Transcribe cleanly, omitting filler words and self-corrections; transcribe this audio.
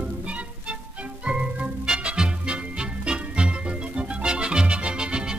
(no speech)